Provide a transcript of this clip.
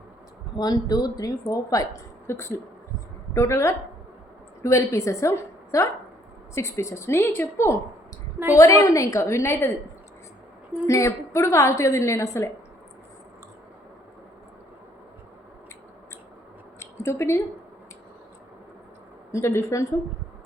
1, 2, 3, 4, 5, 6, టోటల్గా 12 pieces. So 6 pieces. నీ చెప్పు. ఫోరే ఉన్నాయి, ఇంకా విన్ అవుతుంది. నేను ఎప్పుడు ఫాస్ట్గా తినలేను అసలే. చూపి నేను ఇంత డిఫరెన్స్.